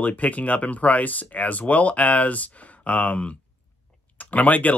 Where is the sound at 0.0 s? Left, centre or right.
Left.